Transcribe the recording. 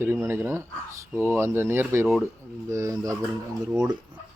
தெரியும்னு நினைக்கிறேன். ஸோ அந்த நியர்பை ரோடு, இந்த அப்புறம் அந்த ரோடு.